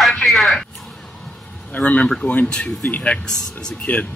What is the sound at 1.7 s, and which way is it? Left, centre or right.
Speech, left.